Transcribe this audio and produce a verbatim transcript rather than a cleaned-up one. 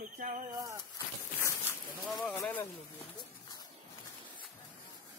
এনেকুৱা মই জনাই নাছিলো। কিন্তু।